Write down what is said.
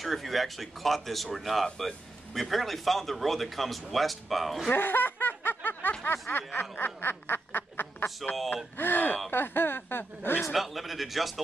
Sure if you actually caught this or not, but we apparently found the road that comes westbound to Seattle. So it's not limited to just the